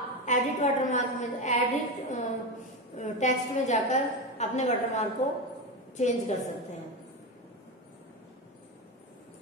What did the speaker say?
Edit watermark में, edit text में जाकर अपने वाटरमार्क को चेंज कर सकते हैं।